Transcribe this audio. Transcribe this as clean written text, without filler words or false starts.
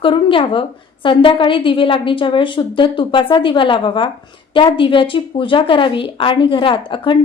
करून घ्यावं. संध्याकाळी दिवे लागणीच्या वेळेस शुद्ध तुपाचा दिवा लावावा. त्या दिव्याची पूजा करावी आणि घरात अखंड.